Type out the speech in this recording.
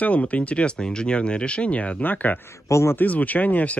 В целом это интересное инженерное решение, однако полноты звучания вся